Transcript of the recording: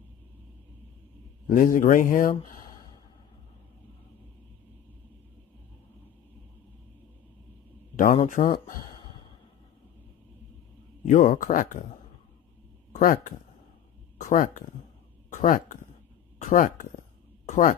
Lindsey Graham, Donald Trump, you're a cracker. Cracker, cracker, cracker, cracker, cracker.